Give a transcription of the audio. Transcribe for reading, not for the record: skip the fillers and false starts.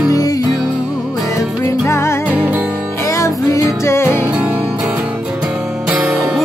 Need you every night, every day.